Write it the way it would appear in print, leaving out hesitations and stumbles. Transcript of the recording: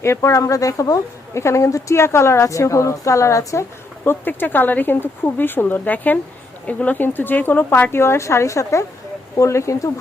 এরপর আমরা দেখাবো, এখানে কিন্তু টিয়া কালার আছে, হলুদ কালার আছে, প্রত্যেকটা কালারই কিন্তু খুবই সুন্দর। দেখেন এগুলো কিন্তু যে কোনো পার্টি ওয়্যার শাড়ির সাথে পরলে কিন্তু।